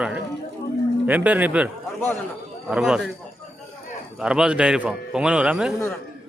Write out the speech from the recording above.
ఏం పేరు నీ పేరు? అర్బాజ్. Arbaaz dairy farm, పుంగనూరా? మీరు?